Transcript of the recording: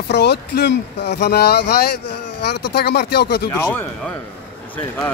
Frá öllum, þannig að það er hægt að taka margt jákvætt út úr þessu. Já, ég segi það.